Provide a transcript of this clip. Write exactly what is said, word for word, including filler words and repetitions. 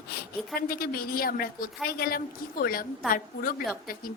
এখান থেকে বেরিয়ে আমরা কোথায় গেলাম, কি করলাম, তার পুরো ব্লগটা কিন্তু।